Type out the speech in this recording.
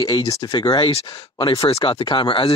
Ages to figure out when I first got the camera. As